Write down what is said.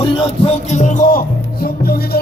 우리는 태극기 들고 성조기.